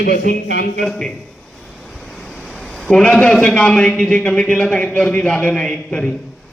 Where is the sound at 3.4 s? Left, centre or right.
Centre.